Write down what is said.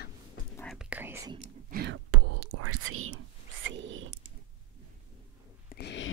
That'd be crazy. Pool or sea? Sea.